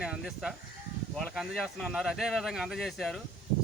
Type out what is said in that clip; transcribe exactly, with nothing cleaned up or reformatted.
నేను అందిస్తా, వాళ్ళకి అందజేస్తున్నా అన్నారు. అదేవిధంగా అందజేశారు.